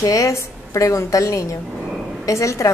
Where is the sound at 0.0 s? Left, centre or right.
Left.